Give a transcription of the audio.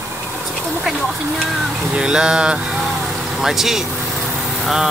Makcik pun bukan orang senang. Yelah. Makcik.